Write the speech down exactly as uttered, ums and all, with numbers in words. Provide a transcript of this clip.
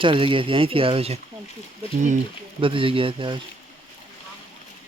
ચાર જગ્યાએથી અહીંથી આવે છે. હમ બધી જગ્યાએથી આવે છે.